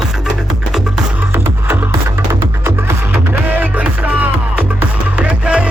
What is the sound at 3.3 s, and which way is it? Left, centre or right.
Music, right.